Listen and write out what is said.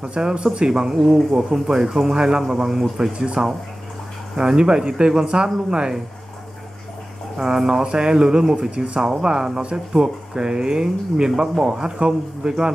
Nó sẽ xấp xỉ bằng U của 0,025 và bằng 1,96. Như vậy thì T quan sát lúc này nó sẽ lớn hơn 1,96 và nó sẽ thuộc cái miền bác bỏ H0 V.